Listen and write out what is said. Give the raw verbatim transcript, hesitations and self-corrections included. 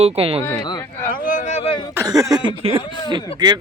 કોણ? કે.